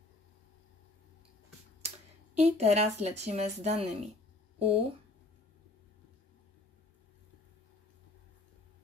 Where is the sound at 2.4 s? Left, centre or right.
Right.